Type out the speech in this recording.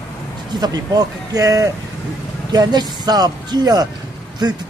Essa pipoca que é neste sábado, dia